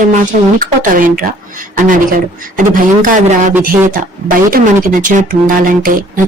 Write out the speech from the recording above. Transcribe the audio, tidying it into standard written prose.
మాత్రం వణికిపోతావేంట్రా అని అడిగాడు. అది భయం కాదురా, విధేయత. బయట మనకి నచ్చినట్టు ఉండాలంటే.